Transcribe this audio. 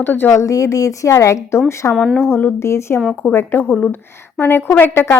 মতো জল দিয়ে দিয়েছি আর একদম সামান্য হলুদ দিয়েছি। আমার খুব একটা হলুদ মানে খুব একটা।